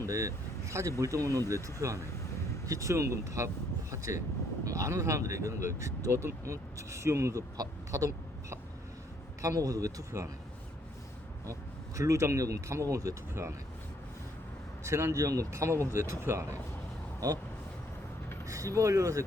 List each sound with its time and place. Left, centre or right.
0.0 s speech: right
4.6 s speech: right
7.5 s speech: right
11.9 s speech: right
14.8 s speech: right
18.4 s speech: right